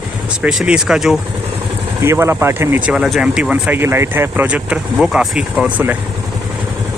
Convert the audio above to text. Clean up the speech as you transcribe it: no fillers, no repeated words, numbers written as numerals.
Specially इसका जो ये वाला पार्ट है, नीचे वाला जो MT-15 की लाइट है, प्रोजेक्टर, वो काफ़ी पावरफुल है।